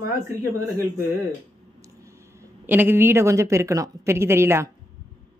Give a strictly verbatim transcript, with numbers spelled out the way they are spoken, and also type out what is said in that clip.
Cricket பதில் help. எனக்கு வீடை கொஞ்சம் பெருக்கணும், பெருக்கி தெரியல.